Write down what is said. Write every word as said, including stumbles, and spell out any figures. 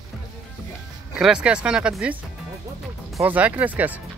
Kraskasi qanaqa dedingiz? Toza kraskasi.